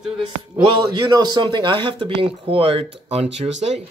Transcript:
Do this? Well, you know something? I have to be in court on Tuesday.